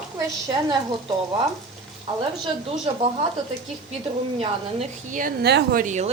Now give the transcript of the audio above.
Морква ще не готова, але вже дуже багато таких підрум'янених є, не горілих.